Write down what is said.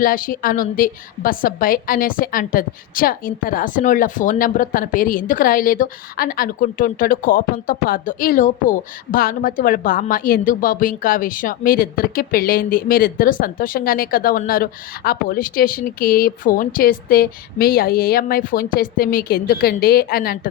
అభిలాషి అనుంది బసబ్బాయి అనేసి అంటది. ఇంత రాసిన వాళ్ళ ఫోన్ నెంబరు తన పేరు ఎందుకు రాయలేదు అని అనుకుంటుంటాడు కోపంతో పార్థు. ఈలోపు భానుమతి వాళ్ళ బామ్మ, ఎందుకు బాబు ఇంకా ఆ విషయం, మీరిద్దరికీ పెళ్ళయింది, మీరిద్దరూ సంతోషంగానే కదా ఉన్నారు, ఆ పోలీస్ స్టేషన్కి ఫోన్ చేస్తే మీ ఏ అమ్మాయి ఫోన్ చేస్తే మీకు ఎందుకండి అని అంటది.